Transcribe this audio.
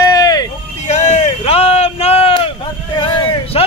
मुक्ति है। राम नाम सत्य है।